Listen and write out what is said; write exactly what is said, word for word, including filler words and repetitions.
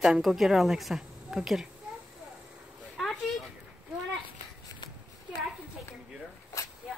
Done. Go get her, Alexa. Go get her. Audrey, you wanna? Here, I can take her. You get her? Yeah.